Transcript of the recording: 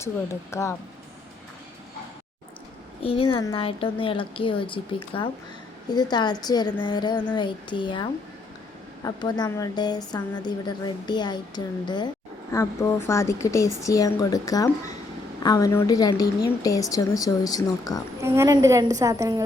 കൊടുക്കാം. ഇനി നന്നായിട്ടൊന്ന് ഇളക്കി യോജിപ്പിക്കാം. ഇത് തിളച്ച് വരുന്നവരെ ഒന്ന് വെയിറ്റ് ചെയ്യാം. അപ്പോൾ നമ്മളുടെ സംഗതി ഇവിടെ റെഡി ആയിട്ടുണ്ട്. അപ്പോൾ ഫാദിക്ക് ടേസ്റ്റ് ചെയ്യാൻ കൊടുക്കാം. അവനോട് രണ്ടിനെയും ടേസ്റ്റ് ഒന്ന് ചോദിച്ചു നോക്കാം. എങ്ങനെയുണ്ട് രണ്ട് സാധനങ്ങൾ?